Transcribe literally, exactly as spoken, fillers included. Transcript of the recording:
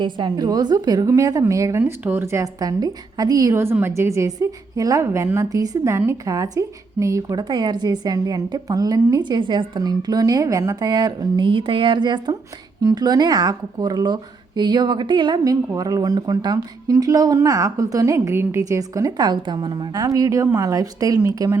చేశాను. రోజు పెరుగు మీద మీగడని స్టోర్ చేస్తాండి. అది ఈరోజు మజ్జిగ చేసి ఇలా వెన్న తీసి దాన్ని కాచి నెయ్యి కూడా తయారు చేసేయండి. అంటే పనులన్నీ చేసేస్తాను. ఇంట్లోనే వెన్న తయారు, నెయ్యి తయారు చేస్తాం. ఇంట్లోనే ఆకుకూరలు ఎయ్యో ఒకటి ఇలా మేము కూరలు వండుకుంటాం. ఇంట్లో ఉన్న ఆకులతోనే గ్రీన్ టీ చేసుకొని తాగుతాం అనమాట. ఆ వీడియో మా లైఫ్ స్టైల్ మీకేమైనా.